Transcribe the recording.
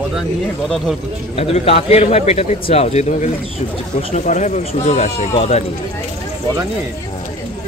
গদা নিয়ে গদাধর করছিল। তুমি কাকে এরকম ভাবে পেটাতে চাও, যে তোমাকে প্রশ্ন করা হয় এবং সুযোগ আসে গদা নিয়ে? গদা নিয়ে। হ্যাঁ।